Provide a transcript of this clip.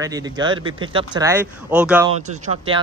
Ready to go to be picked up today or go onto the truck down.